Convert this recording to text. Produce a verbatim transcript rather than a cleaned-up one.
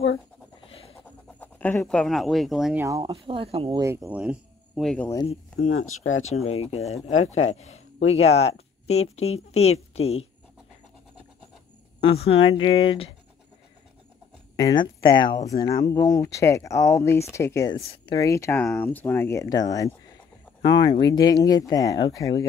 I hope I'm not wiggling, y'all. I feel like I'm wiggling. Wiggling. I'm not scratching very good. Okay. We got fifty, fifty, a hundred, and a thousand. I'm gonna check all these tickets three times when I get done. All right, we didn't get that. Okay, we got.